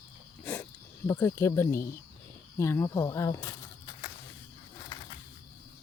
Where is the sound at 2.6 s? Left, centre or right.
Centre.